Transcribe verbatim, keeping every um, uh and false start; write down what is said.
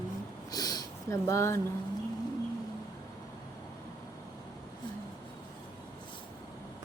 Labanan.